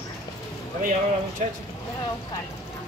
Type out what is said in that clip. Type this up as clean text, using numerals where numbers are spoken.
¿Cómo llama la muchacha? Déjame buscarlo.